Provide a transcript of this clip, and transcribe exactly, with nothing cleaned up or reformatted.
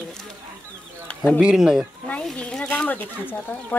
बिग्रिन्न यो? नै बिग्रिन, राम्रो देखिन्छ त।